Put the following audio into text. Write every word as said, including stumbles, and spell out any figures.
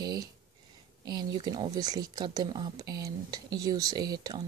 And you can obviously cut them up and use it on.